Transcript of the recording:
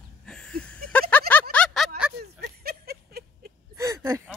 Watch his face.